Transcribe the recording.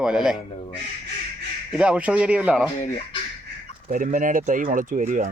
പോലെ അല്ലേ? ഇത് ഔഷധ ചെടിയിലാണോ? കരിമ്പനയുടെ തൈ മുളച്ചു വരികയാണ്.